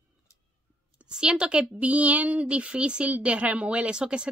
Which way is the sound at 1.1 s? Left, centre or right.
Centre.